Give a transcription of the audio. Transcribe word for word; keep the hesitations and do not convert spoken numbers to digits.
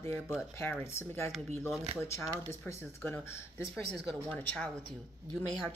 There, but parents, some of you guys may be longing for a child. This person is gonna, this person is gonna want a child with you. You may have